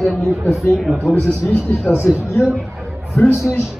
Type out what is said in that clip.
Nicht mehr finden. Und darum ist es wichtig, dass sich ihr physisch